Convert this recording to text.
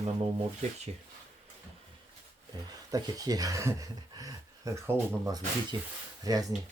На новому об'єкті. Так як є, холодно у нас, діти грязні.